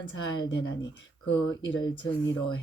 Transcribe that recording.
잘 되나니 그 일을 정의로.